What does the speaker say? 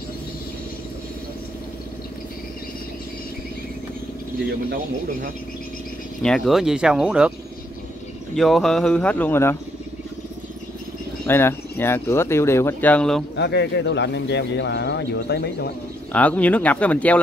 Giờ mình đâu có ngủ được hả? Nhà cửa gì sao ngủ được? Vô hư hết luôn rồi nè. Đây nè, nhà cửa tiêu điều hết trơn luôn. Đó, cái tủ lạnh em treo vậy mà nó vừa tới mí luôn á. Cũng như nước ngập cái mình treo.